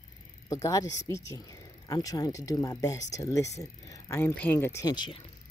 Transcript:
But God is speaking. I'm trying to do my best to listen. I am paying attention.